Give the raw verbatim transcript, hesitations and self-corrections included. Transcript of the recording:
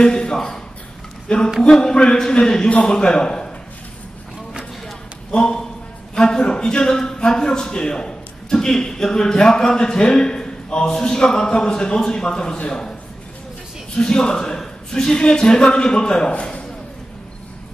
됩니까? 여러분, 국어 공부를 열심히 해야 되는 이유가 뭘까요? 어? 발표력. 이제는 발표력 시대예요. 특히 여러분들 대학 가는데 제일 어, 수시가 많다고 그러세요? 논술이 많다고 그러세요? 수시. 수시가 많잖아요. 수시 중에 제일 많은 게 뭘까요?